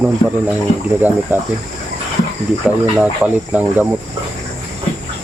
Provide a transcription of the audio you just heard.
Ganun pa rin ang ginagamit natin. Hindi tayo nagpalit ng gamot.